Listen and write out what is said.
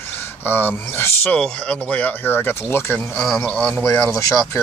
So on the way out here, I got to looking on the way out of the shop here.